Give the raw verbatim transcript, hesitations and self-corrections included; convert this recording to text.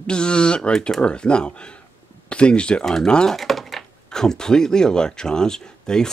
Bzzz, right to Earth. Now, things that are not completely electrons, they